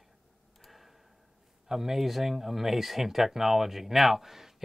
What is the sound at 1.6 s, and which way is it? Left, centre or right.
A man's voice, centre.